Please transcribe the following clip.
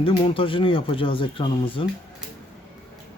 Şimdi montajını yapacağız ekranımızın.